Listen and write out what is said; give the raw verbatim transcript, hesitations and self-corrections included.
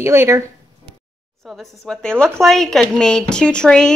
See you later. So this is what they look like. I've made two trays.